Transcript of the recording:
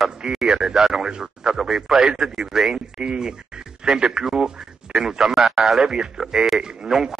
Partire, dare un risultato per il paese diventi sempre più tenuta male, visto, e non